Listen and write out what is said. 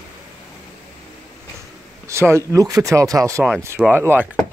So look for telltale signs, right? Like,